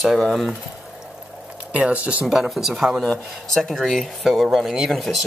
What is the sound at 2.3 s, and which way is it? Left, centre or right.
Speech, centre.